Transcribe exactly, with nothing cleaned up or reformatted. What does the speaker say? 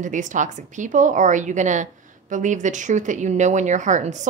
To these toxic people, or are you gonna believe the truth that you know in your heart and soul?